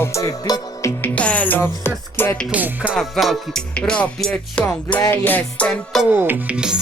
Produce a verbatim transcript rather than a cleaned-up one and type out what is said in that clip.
Beat. Elo, wszystkie tu kawałki robię ciągle, jestem tu.